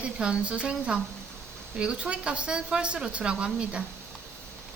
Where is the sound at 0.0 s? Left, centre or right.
Centre.